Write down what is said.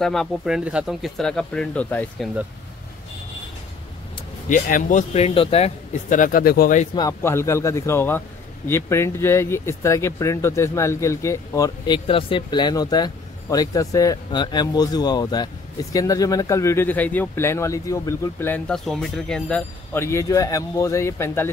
मैं आपको प्रिंट दिखाता हूँ किस तरह का प्रिंट होता है इसके अंदर। ये एम्बोस प्रिंट होता है इस तरह का, देखो भाई इसमें आपको हल्का हल्का दिख रहा होगा। ये प्रिंट जो है ये इस तरह के प्रिंट होते हैं इसमें हल्के हल्के, और एक तरफ से प्लेन होता है और एक तरफ से एम्बोज हुआ होता है। इसके अंदर जो मैंने कल वीडियो दिखाई थी वो प्लेन वाली थी, वो बिल्कुल प्लेन था 100 मीटर के अंदर। और ये जो है एम्बोज है, ये 45।